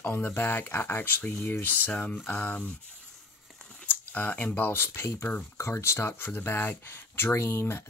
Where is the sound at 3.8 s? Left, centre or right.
Left.